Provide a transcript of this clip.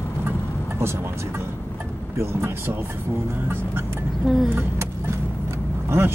Plus, I want to see the building myself with my own eyes. I'm not